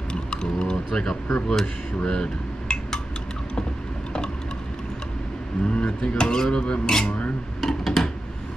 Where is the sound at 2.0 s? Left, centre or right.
Left.